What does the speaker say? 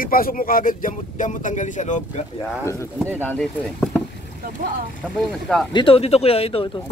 Ipasok mo kagad, dyan mo tanggalin sa loob. Yan. Hindi, nandito eh. Saan ba yung isda? Dito, dito kuya, ito.